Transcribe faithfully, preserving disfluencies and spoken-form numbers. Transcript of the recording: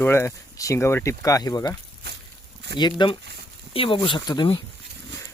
डोळ्या शिंगावर टिपका आहे बघा एकदम. हे बघू शकता तुम्ही.